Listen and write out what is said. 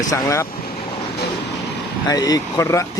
สั่งแล้วครับ ให้อีกคนละ